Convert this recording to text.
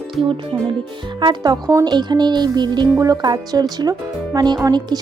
Cute family. আর তখন এখানের এই বিল্ডিংগুলো কাজ চলছিল, মানে অনেক কিছু।